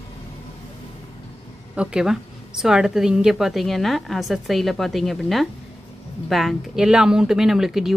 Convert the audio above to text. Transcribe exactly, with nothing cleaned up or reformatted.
ஓகேவா? ஸோ அடுத்தது இங்கே பார்த்தீங்கன்னா அசட் சைடில் பார்த்தீங்க அப்படின்னா பேங்க் எல்லா அமௌண்ட்டுமே நம்மளுக்கு டியூ.